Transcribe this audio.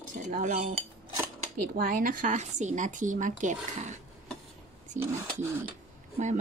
เสร็จแล้วเรา ปิดไว้นะคะ4 นาทีมาเก็บค่ะ4 นาที เมื่อ